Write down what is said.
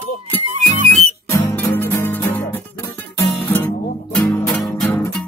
(no speech)